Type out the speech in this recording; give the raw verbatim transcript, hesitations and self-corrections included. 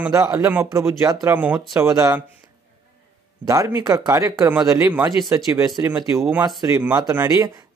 ಅಲ್ಲಮಪ್ರಭು ಜಾತ್ರಾ ಮಹೋತ್ಸವದ ಧಾರ್ಮಿಕ ಕಾರ್ಯಕ್ರಮದಲ್ಲಿ ಮಾಜಿ ಸಚಿವೆ ಶ್ರೀಮತಿ ಉಮಾಶ್ರೀ ಮಾತನಾಡಿ.